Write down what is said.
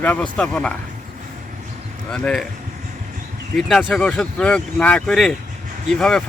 ব্যবস্থাপনা, মানে কীটনাশক ওষুধ প্রয়োগ না করে কিভাবে।